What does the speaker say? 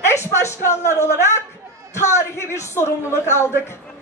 Eş başkanlar olarak tarihi bir sorumluluk aldık.